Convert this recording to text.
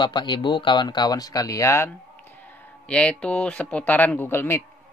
Bapak Ibu, kawan-kawan sekalian, yaitu seputaran Google Meet.